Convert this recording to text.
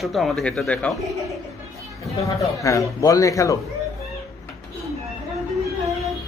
তো আমাদের হেঁটে দেখাও। হ্যাঁ, বল নিয়ে খেলো।